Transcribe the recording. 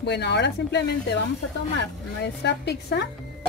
Bueno, ahora simplemente vamos a tomar nuestra pizza.